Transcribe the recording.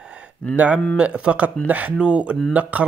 نعم، فقط نحن نقرأ.